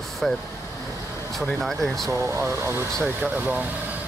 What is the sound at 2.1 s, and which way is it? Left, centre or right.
Speech, right.